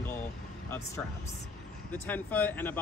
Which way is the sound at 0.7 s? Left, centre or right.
Centre.